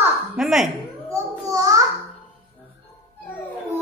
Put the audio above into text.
妹妹。